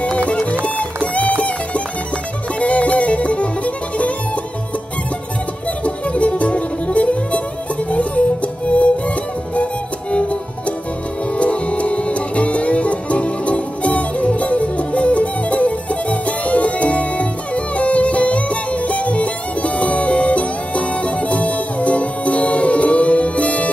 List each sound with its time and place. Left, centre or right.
0.3 s music: left
2.6 s music: left
5.9 s music: left
11.3 s music: left